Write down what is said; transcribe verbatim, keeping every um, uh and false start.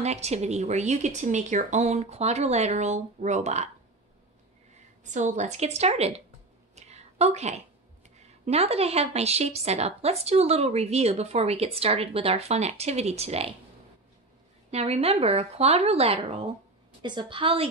Activity where you get to make your own quadrilateral robot. So let's get started. Okay, now that I have my shape set up, let's do a little review before we get started with our fun activity today. Now remember, a quadrilateral is a polygon.